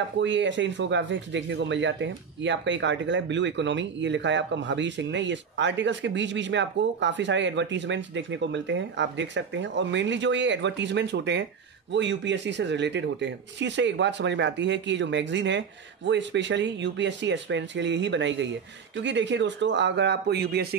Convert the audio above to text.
आपको ये ऐसे इन्फोग्राफिक्स देखने को मिल जाते हैं। ये आपका एक आर्टिकल है ब्लू इकोनॉमी, ये लिखा है आपका महावीर सिंह ने। ये आर्टिकल्स के बीच बीच में आपको काफ़ी सारे एडवर्टीजमेंट्स देखने को मिलते हैं, आप देख सकते हैं। और मेनली जो ये एडवर्टीजमेंट्स होते हैं वो यूपीएससी से रिलेटेड होते हैं। इस चीज़ से एक बात समझ में आती है कि ये जो मैगजीन है वो specially UPSC aspirants के लिए ही बनाई गई है। क्योंकि देखिए दोस्तों, अगर आपको यूपीएससी